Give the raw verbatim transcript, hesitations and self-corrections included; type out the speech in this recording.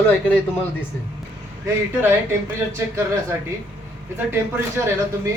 चालू आहे की नाही तुम्हाला दिसेल. हे हीटर आहे टेम्परेचर चेक करण्यासाठी. याचं टेम्परेचर आहे ना तुम्ही.